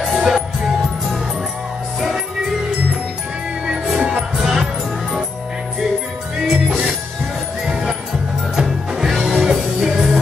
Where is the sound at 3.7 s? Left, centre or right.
Centre.